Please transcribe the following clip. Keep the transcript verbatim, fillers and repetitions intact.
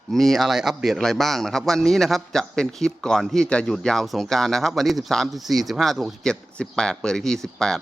มีอะไรอัปเดตอะไรบ้างนะครับ วันนี้นะครับจะเป็นคลิปก่อนที่จะหยุดยาวสงกรานต์นะครับ วันที่ สิบสาม สิบสี่ สิบห้า สิบหก สิบเจ็ด สิบแปด เปิดอีกที สิบแปด